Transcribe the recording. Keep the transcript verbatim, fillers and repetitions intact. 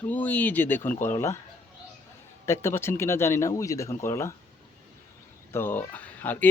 ওই যে দেখুন করলা, দেখতে পাচ্ছেন কিনা জানি না, ওই যে দেখুন করলা। তো আর।